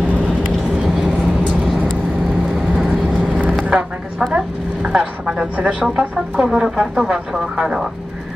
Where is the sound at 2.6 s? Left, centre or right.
Centre.